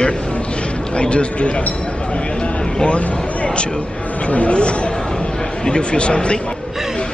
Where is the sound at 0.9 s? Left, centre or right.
Left.